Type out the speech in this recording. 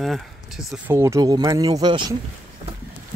It is the four-door manual version.